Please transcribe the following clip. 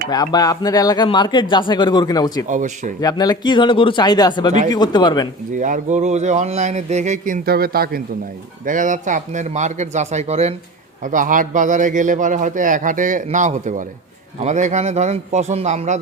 বা আপনার এলাকার মার্কেট যাচাই করে গরু কেনা উচিত। অবশ্যই। যে আপনার এলাকায় কি ধরনের গরু চাহিদা আছে বা বিক্রি করতে পারবেন। জি, আর গরু যে অনলাইনে দেখে কিনতে হবে তা কিন্তু নাই। দেখা যাচ্ছে আপনার মার্কেট যাচাই করেন, হয়তো হাট বাজারে গেলে পারে হয়তো এক হাটে না হতে পারে। আমাদের এখানে ধরেন পছন্দ আমরা।